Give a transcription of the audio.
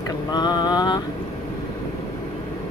الله.